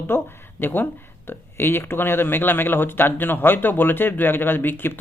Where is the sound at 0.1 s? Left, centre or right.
Left.